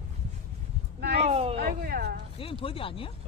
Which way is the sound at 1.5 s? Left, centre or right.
Right.